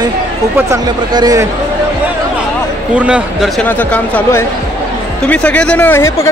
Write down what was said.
खूपच चांगल्या प्रकारे पूर्ण दर्शनाचं काम चालू आहे. तुम्ही सगळेजण हे पकड.